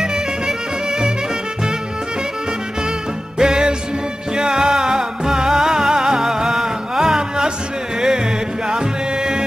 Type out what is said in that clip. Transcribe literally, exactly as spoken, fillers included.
Πες μου πια μάνα σε κάνε.